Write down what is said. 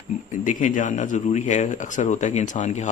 देखें, जानना ज़रूरी है। अक्सर होता है कि इंसान के।